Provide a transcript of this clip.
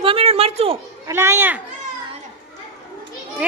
ભમીનું મરચું એટલે અહીંયા.